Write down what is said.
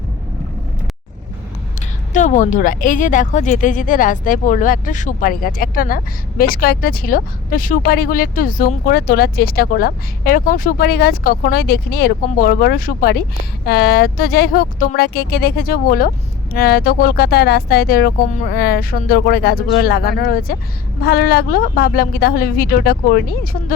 তো বন্ধুরা, এই যে দেখো যেতে যেতে রাস্তায় পড়লো একটা সুপারি গাছ, একটা না বেশ কয়েকটা ছিল। তো সুপারিগুলো একটু জুম করে তোলার চেষ্টা করলাম। এরকম সুপারি গাছ কখনোই দেখিনি, এরকম বড় বড় সুপারি। তো যাই হোক, তোমরা কে কে দেখেছো বলো। তো কলকাতার রাস্তায় তো এরকম সুন্দর করে গাছগুলো লাগানো রয়েছে, ভালো লাগলো। ভাবলাম কি তাহলে ভিডিওটা করে নিই, সুন্দর।